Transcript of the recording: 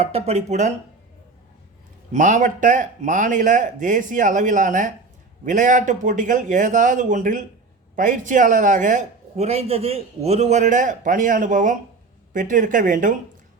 பட்டப்படிப்புடன் மாவட்ட, மாநில, தேசிய அளவிலான விளையாட்டுப் போட்டிகள் ஏதாவது ஒன்றில் பயிற்சியாளராக குறைந்தது ஒரு வருட பணி அனுபவம் பெற்றிருக்க வேண்டும்.